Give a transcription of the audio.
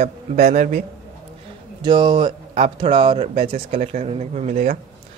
Banner भी जो आप थोड़ा और बैचेस कलेक्ट करने को मिलेगा।